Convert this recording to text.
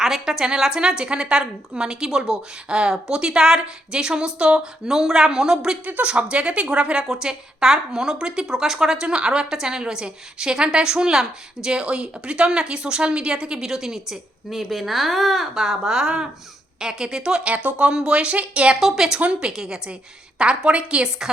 আরেকটা চ্যানেল আছে না, যেখানে তার মানে কি বলবো, পতিতার যে সমস্ত নোংরা মনোবৃত্তি তো সব জায়গাতেই ঘোরাফেরা করছে, তার মনোবৃত্তি প্রকাশ করার জন্য আরও একটা চ্যানেল রয়েছে। সেখানটায় শুনলাম যে ওই প্রীতম নাকি সোশ্যাল মিডিয়া থেকে বিরতি নিচ্ছে। নেবে না বাবা, একেতে তো এত কম বয়সে এত পেছন পেকে গেছে, তারপরে কেস।